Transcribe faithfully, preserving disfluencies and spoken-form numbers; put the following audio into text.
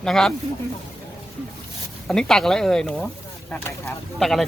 นะครับ อันนี้ตักอะไรเอ่ยหนู ตักอะไรครับ ตักอะไร